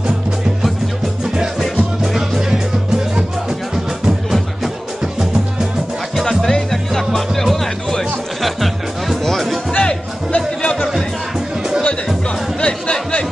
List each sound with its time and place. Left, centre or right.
1.2 s music: centre
6.1 s music: centre
9.7 s music: left
11.3 s music: centre
12.5 s chatter: left